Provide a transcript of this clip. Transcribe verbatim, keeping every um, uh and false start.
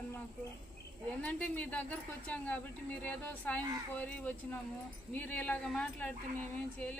మాకు ఏంటంటే మీ దగ్గరకు వచ్చాం కాబట్టి మీరు ఏదో సాయం కోరి వచ్చినాము. మీరు ఇలాగ మాట్లాడితే మేమేం చేయలేము.